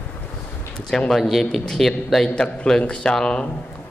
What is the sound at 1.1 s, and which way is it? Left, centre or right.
Speech, centre.